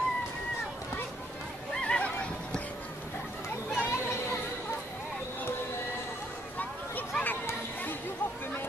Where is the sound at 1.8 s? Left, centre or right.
Centre.